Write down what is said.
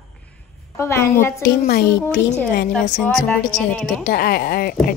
അപ്പോൾ മുട്ടയും മൈദയും വാനില എസൻസും കൂടി ചേർത്തിട്ട്.